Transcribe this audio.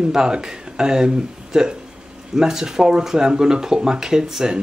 Bag that metaphorically I'm going to put my kids in.